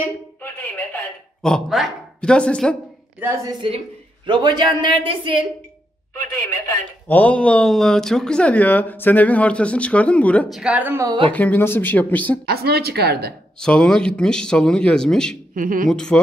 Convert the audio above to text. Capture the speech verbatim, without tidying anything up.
Buradayım efendim. Ah, Bak. Bir daha seslen. Bir daha sesleneyim. Robocan neredesin? Buradayım efendim. Allah Allah, çok güzel ya. Sen evin haritasını çıkardın mı Buğra? Çıkardım baba bak. Bakayım bir nasıl bir şey yapmışsın. Aslında o çıkardı. Salona gitmiş, salonu gezmiş. Mutfağı.